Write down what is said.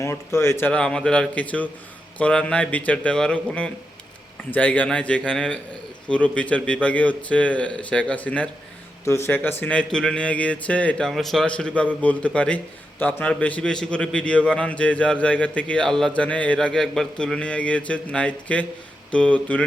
মুহূর্ত। এছাড়া আমাদের আর কিছু করার নাই, বিচার দেওয়ারও কোনো জায়গা নাই, যেখানে পুরো বিচার বিভাগে হচ্ছে শেখ হাসিনার। তো শেখ হাসিনাই তুলে নিয়ে গিয়েছে, এটা আমরা সরাসরিভাবে বলতে পারি। তো আপনারা বেশি বেশি করে ভিডিও বানান, যে যার জায়গা থেকে আল্লাহ জানে। এর আগে একবার তুলে নিয়ে গিয়েছে নাহিদকে, তো তুলে।